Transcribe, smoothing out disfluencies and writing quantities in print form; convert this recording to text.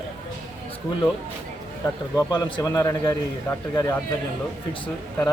స్కూల్లో డాక్టర్ గోపాలం శివనారాయణ గారి డాక్టర్ గారి ఆధ్వర్యంలో ఫిట్స్,